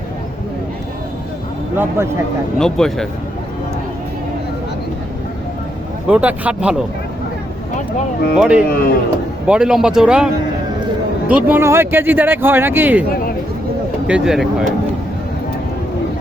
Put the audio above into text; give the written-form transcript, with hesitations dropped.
90 60। 90 60। গরুটা খাট ভালো, বডি বডি লম্বা চৌড়া। দুধ মনে হয় কেজি দেড়েক হয় নাকি? কেজি দেড়েক হয়।